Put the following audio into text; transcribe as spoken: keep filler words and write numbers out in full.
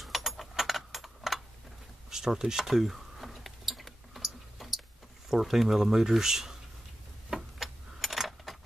Start these two fourteen millimeters.